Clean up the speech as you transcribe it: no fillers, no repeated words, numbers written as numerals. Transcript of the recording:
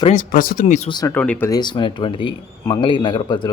Friends, ప్రస్తుతం మీరు చూసినటువంటి ప్రదేశం అనేటువంటిది మంగళగిరి నగర పరిధిలో.